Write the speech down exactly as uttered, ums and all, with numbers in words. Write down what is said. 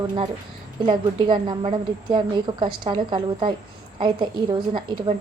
ఉన్నారు. ఇలా గుడ్డిగా నమ్మడం రీత్యా మీకు కష్టాలు కలుగుతాయి. అయితే ఈ రోజున ఇటువంటి.